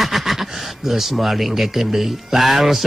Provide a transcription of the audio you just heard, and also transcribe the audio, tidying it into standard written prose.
Geus moal diengkekeun deui. Langsung.